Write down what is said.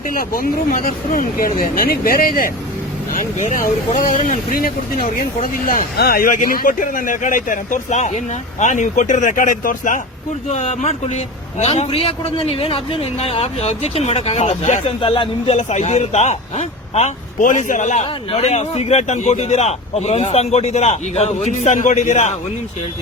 ಇಲ್ಲ, ಬಂದ್ರು ಮಾತಾಡ್ಸ್ರು, ನಾನು ಕೇಳಿದೆ. ನನಗ್ ಬೇರೆ ಇದೆ, ನಾನು ಬೇರೆ ಅವ್ರಿಗೆ ಕೊಡೋದಾದ್ರೆ ನಾನು ಫ್ರೀನೇ ಕೊಡ್ತೀನಿ, ಅವ್ರಿಗೇನ್ ಕೊಡೋದಿಲ್ಲ. ಇವಾಗ ನೀವು ಕೊಟ್ಟಿರೋ ನನ್ನ ರೆಕಾರ್ಡ್ ಐತೆ, ನಾನು ತೋರ್ಸ್ಲಾ? ಏನ? ನೀವು ಕೊಟ್ಟಿರೋದು ರೆಕಾರ್ಡ್ ಐತೆ, ತೋರ್ಸ್ಲಾ? ಕುಡ್ದು ಮಾಡ್ಕೊಳ್ಳಿ. ನಾನು ಫ್ರೀಯಾಗಿ ಕೊಡೋದನ್ನ ನೀವೇನು ಅಬ್ಜೆಕ್ಷನ್ ಮಾಡಕ್ಕಾಗಲ್ಲ ಸರ್. ಅಬ್ಜೆಕ್ಷನ್ಸ್ ಅಲ್ಲ, ನಿಮ್ದೆಲ್ಲ ಇದಿರುತ್ತಾ? ಹಾ? ಪೊಲೀಸರಲ್ಲ ನೋಡಿ, ಸಿಗರೇಟ್ ತಂದು ಕೊಟ್ಟಿದ್ದೀರಾ, ಒಬ್ರು ರನ್ಸ್ ತಂದು ಕೊಟ್ಟಿದ್ದೀರಾ, ಒಬ್ರು ಚಿಪ್ಸ್ ತಂದು ಕೊಟ್ಟಿದ್ದೀರಾ. ಒಂದ್ ನಿಮಿಷ ಹೇಳ್ತೀನಿ.